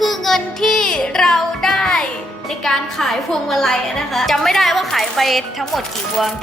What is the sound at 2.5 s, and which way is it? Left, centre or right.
A woman's voice, centre.